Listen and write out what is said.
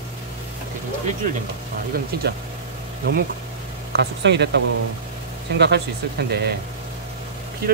일주일 된 거. 이건 진짜 너무 가숙성이 됐다고 생각할 수 있을 텐데.